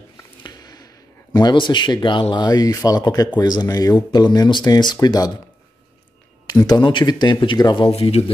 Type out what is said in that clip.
Não é você chegar lá e falar qualquer coisa, né? Eu, pelo menos, tenho esse cuidado. Então não tive tempo de gravar o vídeo.